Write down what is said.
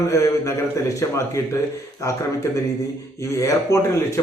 നഗരത്തെ ലക്ഷ്യമാക്കിയിട്ട് ആക്രമിക്കുന്ന രീതി, ഈ എയർപോർട്ടിനെ.